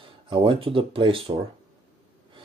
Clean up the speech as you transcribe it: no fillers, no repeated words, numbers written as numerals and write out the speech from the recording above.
I went to the Play Store.